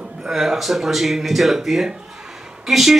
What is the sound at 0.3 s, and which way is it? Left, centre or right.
Speech, centre.